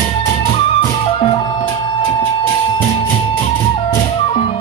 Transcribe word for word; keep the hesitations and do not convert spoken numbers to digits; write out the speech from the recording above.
(no speech)